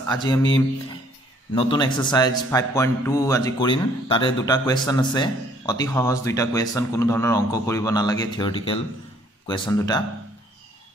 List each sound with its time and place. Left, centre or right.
0.2 s a man's voice: centre